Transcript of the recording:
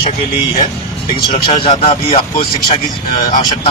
के लिए ही है, लेकिन सुरक्षा ज़्यादा अभी आपको शिक्षा की आवश्यकता।